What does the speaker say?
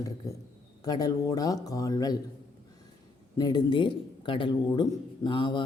இருக்குது. கடல் ஓடா கால்வல் நெடுந்தேர் கடல் ஓடும் நாவா.